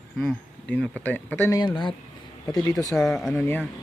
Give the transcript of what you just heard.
No, di na patay. Patay na yan lahat. Pati dito sa ano niya.